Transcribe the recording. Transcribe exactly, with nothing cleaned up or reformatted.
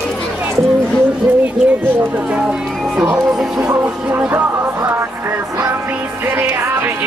Stěny a vidím.